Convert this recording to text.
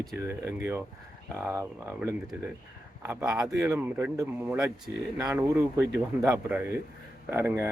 எங்கேயோ விழுந்துட்டுது. அப்போ அதுகளும் ரெண்டும் முளைச்சி நான் ஊருக்கு போயிட்டு வந்தா பிறகு பாருங்க.